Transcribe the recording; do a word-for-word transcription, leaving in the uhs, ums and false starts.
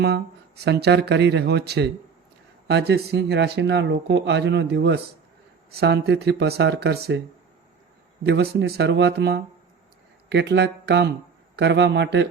સંચાર કરી રહ્યો છે. આજે સિંહ રાશિના લોકો આજનો દિવસ શાંતિથી પસાર કરશે. દિવસની શરૂઆતમાં કેટલાક કામ કરવા માટે.